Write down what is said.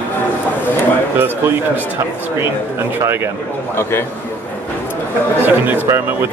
So that's cool, you can just tap the screen and try again. Okay. So you can experiment with